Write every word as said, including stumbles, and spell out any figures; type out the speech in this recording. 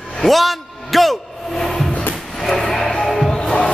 One, go!